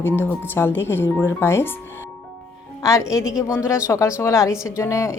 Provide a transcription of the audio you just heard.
গোবিন্দভোগ চাল দিয়ে খেজুর গুড়ের পায়েস। আর এদিকে বন্ধুরা সকাল সকাল আরিসের জন্য